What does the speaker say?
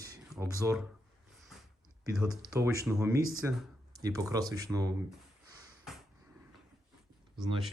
Обзор підготовочного місця і покрасочного. Значить,